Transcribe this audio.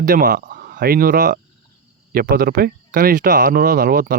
ಮಧ್ಯಮ 570 ರೂಪಾಯಿ, ಕನಿಷ್ಠ 644.